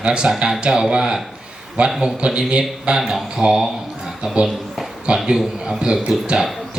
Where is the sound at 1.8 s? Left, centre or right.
Right.